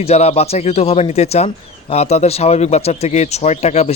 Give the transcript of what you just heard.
যারা বাছাইকৃতভাবে নিতে চান তাদের স্বাভাবিক বাচ্চার থেকে 6 টাকা বেশি।